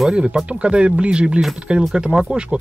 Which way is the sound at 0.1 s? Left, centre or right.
Right.